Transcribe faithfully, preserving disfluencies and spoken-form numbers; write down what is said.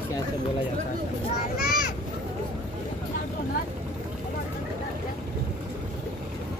क्या ऐसे बोला जाता है।